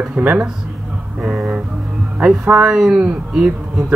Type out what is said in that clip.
Jimenez. I find it